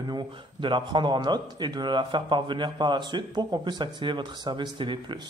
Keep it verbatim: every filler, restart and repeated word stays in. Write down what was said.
Nous de la prendre en note et de la faire parvenir par la suite pour qu'on puisse activer votre service T V plus.